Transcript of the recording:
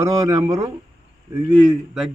6వ నెంబరు ఇది.